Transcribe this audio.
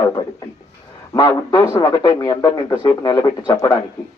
పడింది. మా ఉద్దేశం ఒకటే, మీ అందరిని ఇంతసేపు నిలబెట్టి చెప్పడానికి.